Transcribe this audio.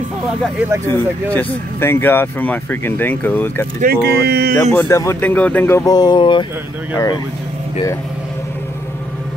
I got ate like it was like, yo. Just thank God for my freaking Dinkos. Got this boy. Double, double dingo, dingo boy. All right, let me get All right. Yeah.